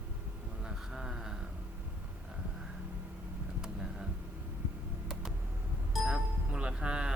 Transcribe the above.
มูลค่า แป๊บนึงนะครับ ครับ มูลค่า